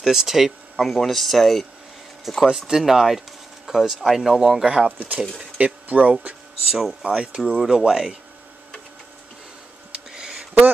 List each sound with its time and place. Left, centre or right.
0.0 s speech: centre
2.4 s speech: centre
4.8 s speech: right
6.7 s speech: centre
9.9 s a sound: centre